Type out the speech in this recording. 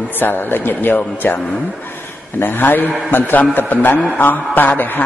សិលដូចញាតិញោមអញ្ចឹងណា។ ហើយមិនត្រឹមតែប៉ុណ្ណឹង អស់បាដិហា